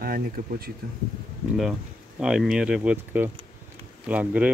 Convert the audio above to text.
Aia necăpăcită. Da. Ai miere, văd că la greu.